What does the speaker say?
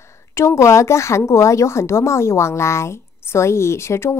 中国跟韩国有很多贸易往来，所以学中。